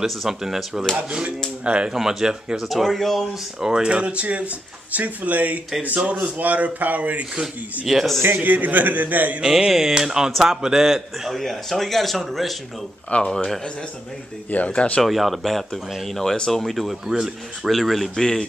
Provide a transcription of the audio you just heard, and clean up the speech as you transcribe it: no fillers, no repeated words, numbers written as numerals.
This is something that's really. I do it. All right, come on, Jeff. Give us a tour. Oreos, potato chips, Chick-fil-A, sodas, water, Powerade, and cookies. Yes. Can't get any better than that. You know what I'm saying? And on top of that. Oh, yeah. So you got to show the restroom, though. Oh, yeah. That's the main thing. Yeah, I got to show y'all the bathroom, man. You know, SO, we do it really, really, really big.